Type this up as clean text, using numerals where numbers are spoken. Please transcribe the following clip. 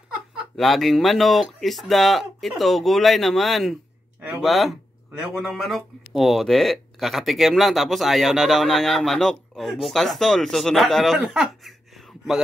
Laging manok, isda, ito, gulay naman. Diba? Ayaw ko ng manok. Oh, de, kakatikim lang tapos ayaw na daw na niya ang manok. Oh, bukas tol, susunod araw.